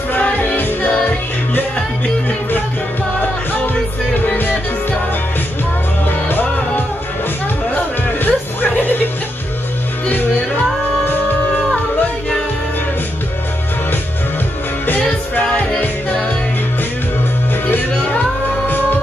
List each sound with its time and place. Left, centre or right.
0.1 s music: left
6.0 s music: left
7.7 s music: left
14.9 s music: left
17.6 s music: left